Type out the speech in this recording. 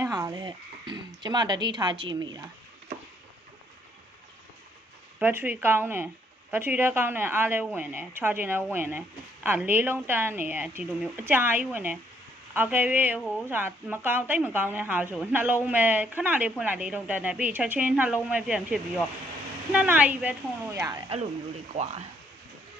ဟာလေကျမသတိထားကြည့်မိတာဘက်ထရီကောင်းတယ်ဘက်ထရီလည်းကောင်းတယ်အားလည်းဝင်တယ် charging လည်းဝင်တယ်အဲ့လေးလုံးတန်းနေရဒီလိုမျိုးအကြာကြီးဝင်တယ်အကယ်၍ဟိုဥစားမကောင်းတိတ်မကောင်းတဲ့ဟာဆိုနှစ်လုံးပဲခဏလေးဖွင့်လိုက်လေးလုံးတန်းတယ်ပြီးချက်ချင်းနှစ်လုံးပဲပြန်ဖြစ်ပြီးတော့2နာရီပဲထွန်းလို့ရတယ်အဲ့လိုမျိုးလေးကွာ။